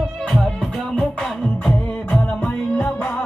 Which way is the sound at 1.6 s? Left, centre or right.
Left.